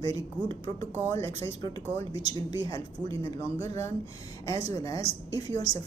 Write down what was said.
Very good protocol, exercise protocol, which will be helpful in the longer run, as well as if you are suffering.